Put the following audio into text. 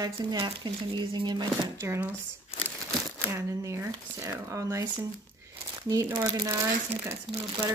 And napkins I'm using in my junk journals down in there. So all nice and neat and organized. I've got some little butter.